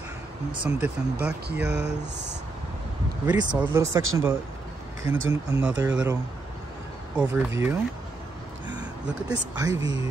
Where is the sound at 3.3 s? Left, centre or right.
Centre.